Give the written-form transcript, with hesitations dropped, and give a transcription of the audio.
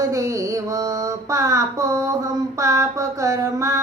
देव. पापोऽहं पापकर्मा.